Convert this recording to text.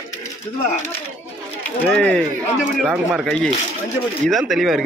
ஏய் ராம்குமார் கையை இதுதான் தெளிவாக இருக்கு.